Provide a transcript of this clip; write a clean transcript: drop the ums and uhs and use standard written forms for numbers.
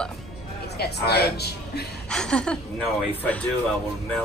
He's got sledge. No, if I do, I will melt.